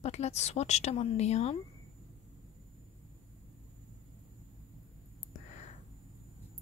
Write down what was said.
But let's swatch them on the arm.